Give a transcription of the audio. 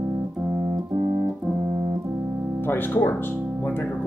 Plays chords, one finger